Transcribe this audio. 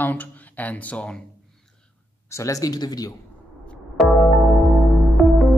And so on. So let's get into the video.